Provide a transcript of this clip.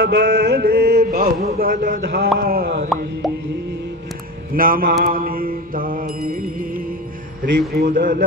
बले बहुबलधारिणी नमामि तारिणी रिपुदल।